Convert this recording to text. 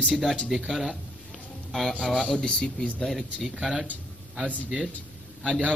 See that the color, our OD sweep is directly colored as it, and how.